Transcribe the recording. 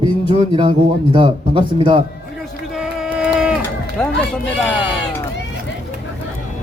민준이라고 합니다. 반갑습니다. 반갑습니다. 반갑습니다.